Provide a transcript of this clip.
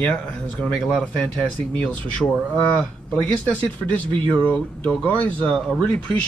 Yeah, it's going to make a lot of fantastic meals for sure. But I guess that's it for this video though, guys. I really appreciate